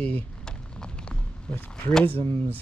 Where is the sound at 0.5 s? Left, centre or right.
Centre.